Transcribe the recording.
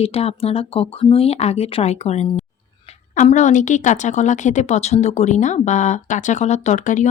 যেটা আপনারা কখনোই আগে ট্রাই করেননি। আমরা অনেকেই কাঁচা কলা খেতে পছন্দ করি না বা কাঁচা কলার তরকারিও।